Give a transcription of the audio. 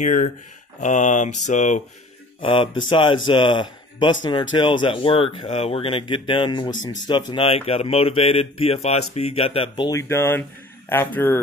Here. So besides busting our tails at work, we're going to get done with some stuff tonight. Got a motivated PFI speed, got that bully done after.